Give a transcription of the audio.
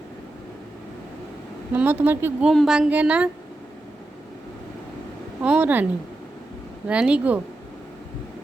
মামা, তোমার কি ঘুম ভাঙ্গে না? ও রানী, রানী গো।